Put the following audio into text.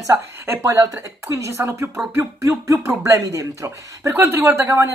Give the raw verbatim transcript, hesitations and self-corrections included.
E poi le altre, quindi ci stanno più, più, più, più problemi dentro. Per quanto riguarda Cavani.